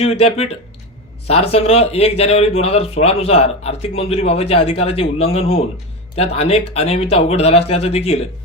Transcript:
विद्यापीठ सारसंग्रह 1 जानेवारी 2016नुसार आर्थिक मंजुरीबाबतच्या अधिकाराचे उल्लंघन होऊन त्यात अनेक अनियमितता उघड झाल्या असल्याचं देखील.